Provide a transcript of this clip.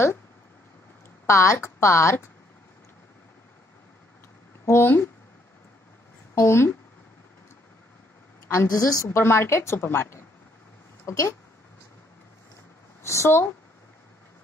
Park, park, home, home, and this is supermarket, supermarket. Okay, so.